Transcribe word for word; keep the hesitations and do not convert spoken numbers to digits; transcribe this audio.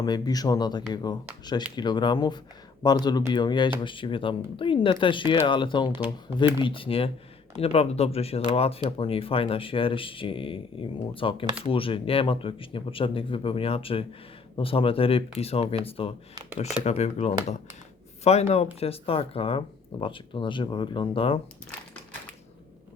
Mamy biszona takiego sześć kilogramów. Bardzo lubi ją jeść, właściwie tam no inne też je, ale tą to wybitnie. I naprawdę dobrze się załatwia, po niej fajna sierść i, i mu całkiem służy. Nie ma tu jakichś niepotrzebnych wypełniaczy. No same te rybki są, więc to dość ciekawie wygląda. Fajna opcja jest taka, zobaczcie, jak to na żywo wygląda.